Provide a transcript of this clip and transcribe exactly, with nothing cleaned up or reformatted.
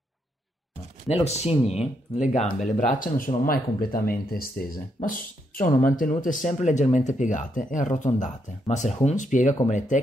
Nello Xingyi le gambe e le braccia non sono mai completamente estese, ma sono mantenute sempre leggermente piegate e arrotondate. Master Hun spiega come le tecniche